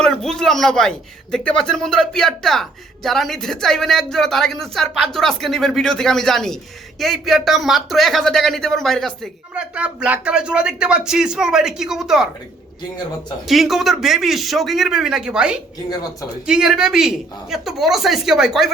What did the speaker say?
বুঝলাম না ভাই। দেখতে পাচ্ছেন বন্ধুরা পিয়ারটা, যারা নিতে চাইবেন এক জোড়া তারা কিন্তু 4-5 জোড়া আজকে নেবেন ভিডিও থেকে, আমি জানি। এই পিয়ারটা মাত্র 1000 টাকা নিতে পারবেন ভাইয়ের কাছ থেকে। আমরা একটা ব্ল্যাক কালার জোড়া দেখতে পাচ্ছি ইসমাইল ভাই, কি কবুতর? কিং এর বাচ্চা। কিং কবুতর বেবি, শোকিং এর বেবি নাকি ভাই? কিং এর বাচ্চা ভাই। কিং এর বেবি, এত বড় সাইজ কে ভাই? কয়?